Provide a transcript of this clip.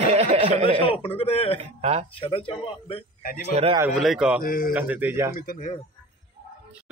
Ha? Sera ang bulai ko. Kase teja.